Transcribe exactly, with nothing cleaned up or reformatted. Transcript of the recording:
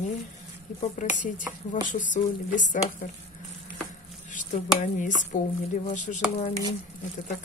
И попросить вашу соль или сахар, чтобы они исполнили ваше желание. Это так.